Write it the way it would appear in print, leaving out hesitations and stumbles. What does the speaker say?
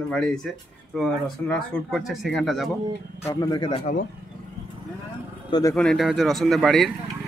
বাড়ি এসে তো রসনরা শ্যুট করছে, সেখানটা যাব, তো আপনাদেরকে দেখাবো। তো দেখুন এটা হচ্ছে রসনদের বাড়ির।